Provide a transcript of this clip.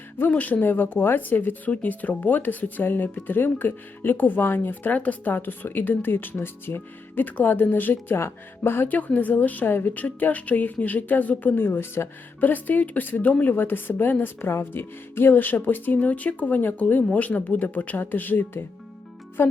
Вимушена евакуація, відсутність роботи, соціальної підтримки, лікування, втрата статусу, ідентичності, відкладене життя. Багатьох не залишає відчуття, що їхнє життя зупинилося, перестають усвідомлювати себе насправді, є лише постійне очікування, коли можна буде почати жити.